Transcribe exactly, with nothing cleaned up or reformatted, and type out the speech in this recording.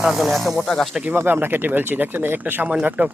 তার জন্য এত মোটা গাছটা কিভাবে আমরা কেটে ফেলছি দেখছেন, একটা সামান্য একটা।